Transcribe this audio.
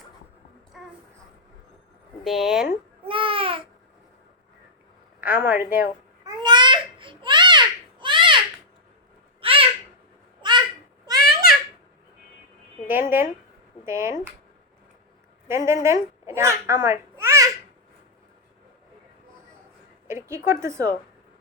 দেন। আমার দেও। দেন দেন দেন দেন দেন দেন, এটা আমার। এটা কি করতেছো?